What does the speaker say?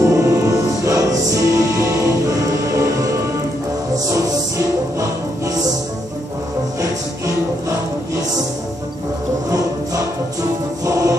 Ut gratiae suscipamis et pilamis rotatum.